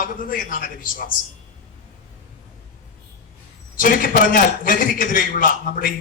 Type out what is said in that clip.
ആകുന്നത് എന്നാണ് എന്റെ വിശ്വാസം. ചുരുക്കി പറഞ്ഞാൽ ലഹരിക്കെതിരെയുള്ള നമ്മുടെ ഈ